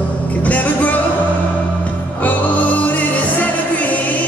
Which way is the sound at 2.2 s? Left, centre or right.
Centre.